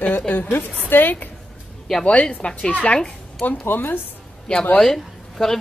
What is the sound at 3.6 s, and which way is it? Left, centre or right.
Speech, left.